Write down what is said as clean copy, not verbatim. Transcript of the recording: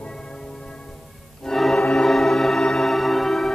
(no speech)